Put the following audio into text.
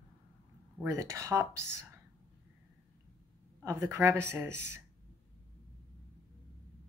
Where the tops of the crevices.